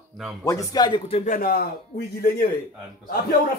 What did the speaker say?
Naam. Wajisikiaje kutembea na gwiji lenyewe? Ah, niko sawa. Pia una